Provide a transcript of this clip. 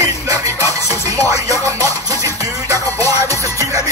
Läbi katsusin, ma ei jaga matsusid, töö jaga vaevusest üle.